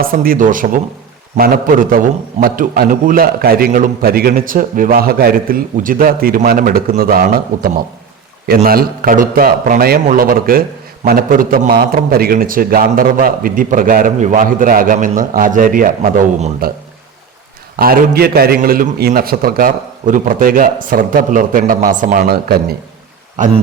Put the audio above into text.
സന്ധി ദോഷവും മനപ്പൊരുത്തവും മറ്റു അനുകൂല കാര്യങ്ങളും പരിഗണിച്ച് വിവാഹകാര്യത്തിൽ ഉചിത തീരുമാനമെടുക്കുന്നതാണ് ഉത്തമം. എന്നാൽ കടുത്ത പ്രണയമുള്ളവർക്ക് മനപ്പൊരുത്തം മാത്രം പരിഗണിച്ച് ഗാന്ധർവ വിധിപ്രകാരം വിവാഹിതരാകാമെന്ന് ആചാര്യ മതവുമുണ്ട്. ആരോഗ്യ കാര്യങ്ങളിലും ഈ നക്ഷത്രക്കാർ ഒരു പ്രത്യേക ശ്രദ്ധ പുലർത്തേണ്ട മാസമാണ് കന്നി.